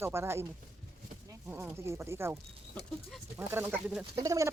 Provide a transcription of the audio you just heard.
Ikaw, para ha imo. Sige, pati ikaw. Mga karan-on kat didi. Dagdagan mo yan.